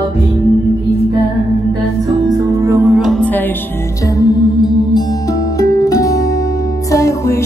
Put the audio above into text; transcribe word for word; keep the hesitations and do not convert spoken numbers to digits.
平平淡淡，从从容容才是真。再回。